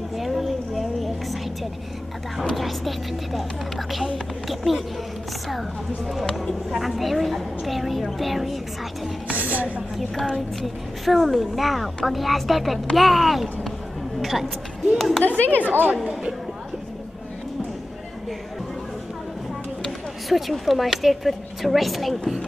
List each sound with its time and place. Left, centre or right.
0.2 s a sound: centre
2.5 s a woman's voice: centre
4.5 s a sound: centre
6.7 s a woman's voice: centre
9.3 s a woman's voice: right
10.6 s a woman's voice: centre
15.0 s a woman's voice: centre
15.2 s speech: left
15.7 s speech: right
16.0 s speech: centre
19.8 s speech: centre